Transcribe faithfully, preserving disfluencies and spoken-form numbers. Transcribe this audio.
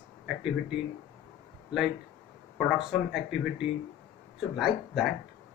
activity, like production activity. So like that.